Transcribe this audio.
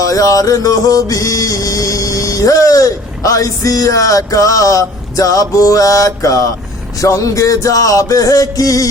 মায়ার নবী। হে আইসি একা, যাব একা, সঙ্গে যাবে কি?